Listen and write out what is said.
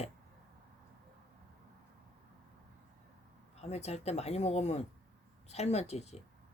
밤에 잘 때 많이 먹으면 살만 찌지.